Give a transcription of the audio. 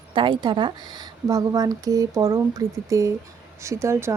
তাই তারা ভগবানকে পরম প্রীতিতে শীতল।